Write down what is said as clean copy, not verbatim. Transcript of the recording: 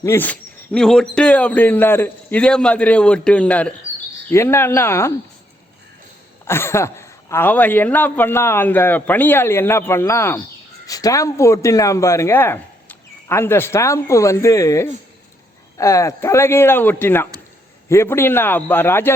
நீ ஒட்டு அப்படின்னாரு. இதே மாதிரியே ஒட்டுன்னார். என்னன்னா அவன் என்ன பண்ணான், அந்த பணியாள் என்ன பண்ணான், ஸ்டாம்ப் ஒட்டினான் பாருங்க. அந்த ஸ்டாம்ப்பு வந்து தலைகீழாக ஒட்டினான். எப்படின்னா ராஜா.